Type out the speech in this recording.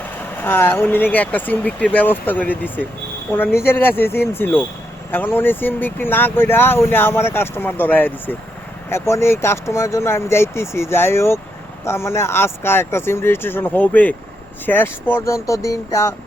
উনি নাকি একটা সিম বিক্রির ব্যবস্থা করে দিছে। ওনার নিজের কাছে সিম ছিল, এখন উনি সিম বিক্রি না কইরা উনি আমার কাস্টমার ধরাইয়া দিছে। এখন এই কাস্টমারের জন্য আমি যাইতেছি। যাই হোক, তার মানে আজকে একটা সিম রেজিস্ট্রেশন হবে। শেষ পর্যন্ত দিনটা।